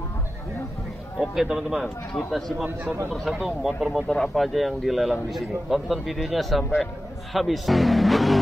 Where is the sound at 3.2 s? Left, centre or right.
Centre.